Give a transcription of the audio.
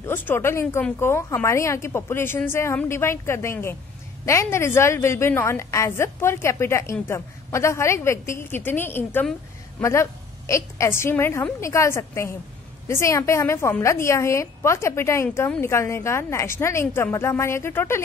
उस total income को हमारे यहाँ की पॉपुलेशन से हम डिवाइड कर देंगे। Then the result will be known as a per capita income. मतलब हर एक व्यक्ति की कितनी इनकम, मतलब एक एस्टिमेट हम निकाल सकते हैं। जैसे यहाँ पे हमें फॉर्मूला दिया है per capita income निकालने का, नेशनल इनकम मतलब हमारे यहाँ की टोटल।